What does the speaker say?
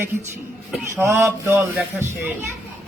দেখেছি, সব দল দেখা শেষ।